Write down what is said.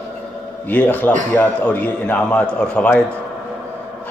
ये अखलाकियात और ये इनामात और फ़वाइद।